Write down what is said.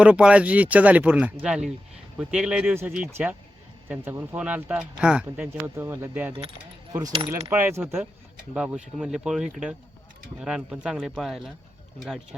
बरोबर पळायची इच्छा झाली पूर्ण? झाली होती एक लय दिवसाची इच्छा. त्यांचा पण फोन आलता. पण त्यांच्या होतं, म्हणलं द्या द्या. फुरसुंगीलाच पळायचं होतं. बाबूशेठ म्हणले पळू इकडं, रान पण चांगले पळायला, गाडी छान.